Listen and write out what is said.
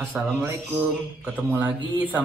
Assalamualaikum, ketemu lagi sama